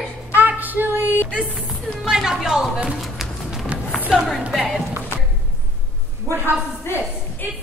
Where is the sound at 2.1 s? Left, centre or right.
Centre.